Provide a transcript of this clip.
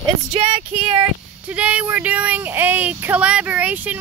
It's Jack here. Today we're doing a collaboration.